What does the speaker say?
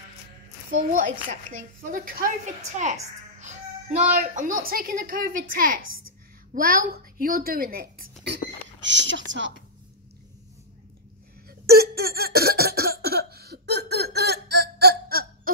For what exactly? For the COVID test. No, I'm not taking the COVID test. Well, you're doing it. Shut up.